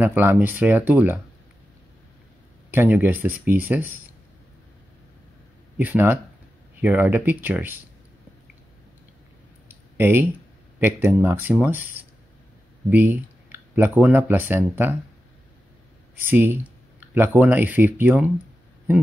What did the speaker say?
Chlamys striatula. Can you guess the species? If not, here are the pictures. A. Pecten maximus. B. Placuna placenta. C. Placuna ephippium. And